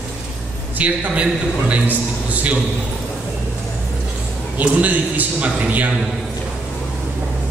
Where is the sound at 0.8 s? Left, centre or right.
Centre.